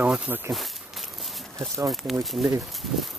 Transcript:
Going looking. That's the only thing we can do.